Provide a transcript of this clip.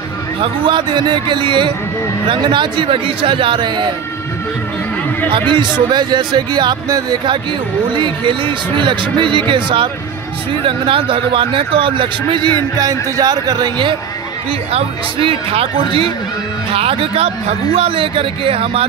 फगुआ देने के लिए रंगनाथ जी बगीचा जा रहे हैं। अभी सुबह जैसे कि आपने देखा कि होली खेली श्री लक्ष्मी जी के साथ श्री रंगनाथ भगवान ने, तो अब लक्ष्मी जी इनका इंतजार कर रही हैं कि अब श्री ठाकुर जी भाग का फगुआ लेकर के हमारे।